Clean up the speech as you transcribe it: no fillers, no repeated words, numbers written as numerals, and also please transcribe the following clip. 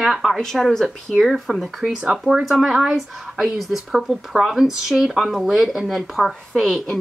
Eyeshadows up here from the crease upwards on my eyes. I use this purple Provence shade on the lid and then Parfait in